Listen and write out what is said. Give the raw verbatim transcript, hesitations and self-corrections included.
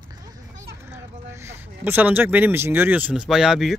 Bu salıncak benim için, görüyorsunuz. Bayağı büyük.